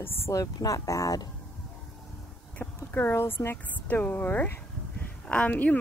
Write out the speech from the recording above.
Slope, not bad. Couple girls next door. You